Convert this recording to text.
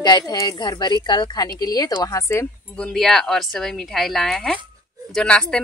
गए थे घरबरी कल खाने के लिए, तो वहाँ से बुंदिया और सभी मिठाई लाए हैं जो नाश्ते।